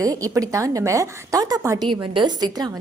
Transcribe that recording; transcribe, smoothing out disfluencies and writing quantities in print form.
இப்படித்தான் நம்ம தாத்தா பாட்டியை வந்து சித்ரா.